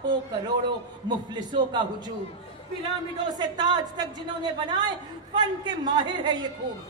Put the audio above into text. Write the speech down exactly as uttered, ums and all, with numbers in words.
करोड़ों मुफलिसों का हुजूम, पिरामिडों से ताज तक जिन्होंने बनाए, फन के माहिर है ये खूब।